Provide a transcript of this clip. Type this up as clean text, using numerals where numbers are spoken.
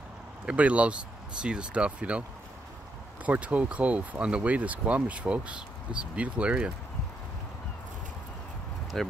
Everybody loves to see the stuff, you know. Porteau Cove on the way to Squamish, folks. This is a beautiful area. There.